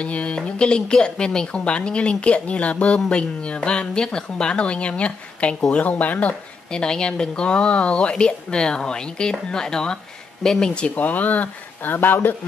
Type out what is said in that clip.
Những cái linh kiện bên mình không bán những cái linh kiện như là bơm, bình, van viếc là không bán đâu anh em nhé. Cành củi là không bán đâu. Nên là anh em đừng có gọi điện về hỏi những cái loại đó. Bên mình chỉ có bao đựng.